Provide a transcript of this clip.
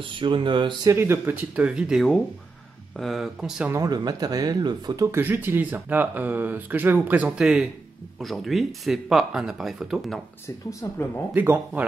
Sur une série de petites vidéos concernant le matériel photo que j'utilise. Là, ce que je vais vous présenter aujourd'hui, c'est pas un appareil photo, non, c'est tout simplement des gants. Voilà.